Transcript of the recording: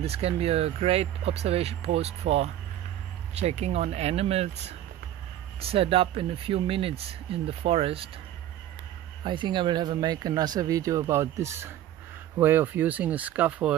This can be a great observation post for checking on animals set up in a few minutes in the forest. I think I will have to make another video about this way of using a scaffold.